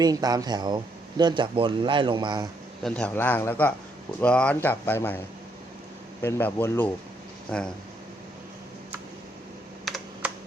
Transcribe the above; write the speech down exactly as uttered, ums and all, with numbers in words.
วิ่งตามแถวเลื่อนจากบนไล่ลงมาจนแถวล่างแล้วก็ย้อนกลับไปใหม่ เป็นแบบวนลูปอ่า